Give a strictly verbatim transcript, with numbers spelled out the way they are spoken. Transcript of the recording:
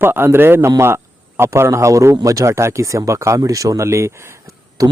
ಅಂದ್ರೆ ನಮ್ಮ ಅಪರ್ಣ ಅವರು ಮಜಾ ಟಾಕೀಸ್ ಎಂಬ ಕಾಮಿಡಿ ಶೋನಲ್ಲಿ.